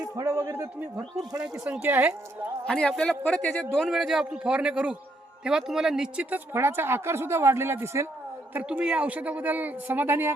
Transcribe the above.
फळं वगैरे तर तुम्ही भरपूर फळाची संख्या आहे आणि आपल्याला परत याच्यात दोन वेळा जेव्हा आपण फवारणी करू तेव्हा तुम्हाला निश्चितच फळाचा आकार सुद्धा वाढलेला दिसेल. तर तुम्ही या औषधाबद्दल समाधानी आहात?